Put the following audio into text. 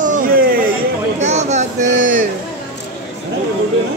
क्या बात है।